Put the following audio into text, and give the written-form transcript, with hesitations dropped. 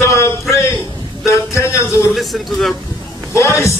So I'm praying that Kenyans will listen to the voice.